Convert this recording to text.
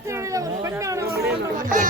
ஒரு பெண்ணானவள்.